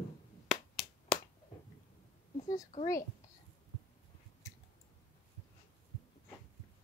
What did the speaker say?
This is great.